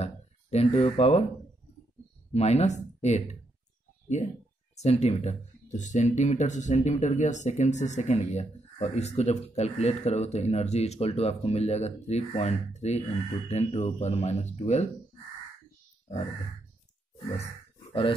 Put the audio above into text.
10 to power -8 ये centimetre. तो centimetre से सेंटीमीटर गया, सेकेंड से सेकेंड गया, और इसको जब कैलकुलेट करोगे तो energy equal to आपको मिल जाएगा 3.3 into 10 to power -12 erg, बस। और।